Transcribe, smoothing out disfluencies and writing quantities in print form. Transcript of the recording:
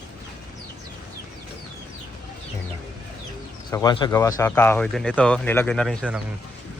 Ayan na. So kuwan siya, gawa sa kahoy din. Ito, nilagay na rin siya ng